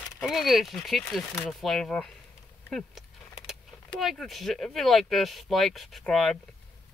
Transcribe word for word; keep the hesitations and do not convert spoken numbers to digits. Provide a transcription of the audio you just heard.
I'm gonna just keep this as a flavor. If you like this, if you like this, like, subscribe.